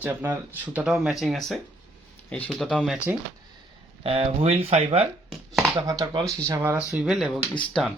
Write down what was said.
আপনার সুতাটাও ম্যাচিং আছে, এই সুতাটাও matching, wheel fibre, সুতা ফাতা কল, সীসা ভাড়া সুইবেল এবং স্টান।